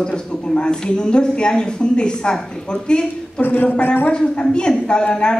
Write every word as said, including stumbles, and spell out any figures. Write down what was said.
Tucumán. Se inundó este año, fue un desastre. ¿Por qué? Porque los paraguayos también talan árboles.